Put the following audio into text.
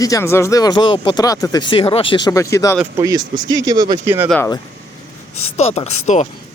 Дітям завжди важливо потратити всі гроші, що батьки дали в поїздку. Скільки би батьки не дали? 100 так 100.